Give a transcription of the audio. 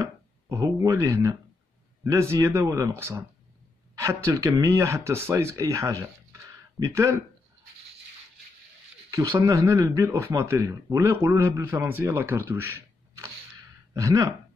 هو اللي هنا، لا زيادة ولا نقصان، حتى الكمية، حتى ال size، أي حاجة. مثال، كي وصلنا هنا لل bill of material، ولا يقولوا لها بالفرنسية la cartouche، هنا.